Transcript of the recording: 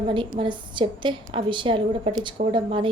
మనసు చెప్తే ఆ విషయాలు కూడా పట్టించుకోవడం మానే.